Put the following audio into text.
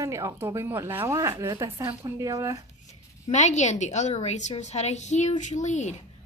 อนๆนี่ออกตัวไปหมดแล้วอะเหลือแต่แซมคนเดียวเลย Maggie and the other racers had a huge lead.